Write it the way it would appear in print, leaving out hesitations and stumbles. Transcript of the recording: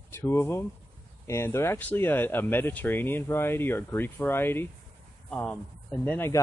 Two of them, and they're actually a Mediterranean variety or Greek variety. And then I got